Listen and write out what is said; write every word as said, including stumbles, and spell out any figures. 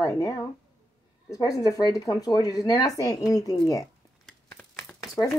Right now. This person's afraid to come towards you. They're not saying anything yet. This person